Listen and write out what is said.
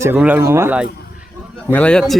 লাল মামা মেলায় যাচ্ছি।